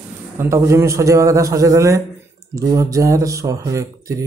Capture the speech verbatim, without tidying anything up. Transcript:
ତେଣୁ ତାକୁ ଯେମିତି ସଜେଇବା କଥା ସଜେଇ ଦେଲେ ଦୁଇ ହଜାର ଶହେ ଏକତିରିଶ।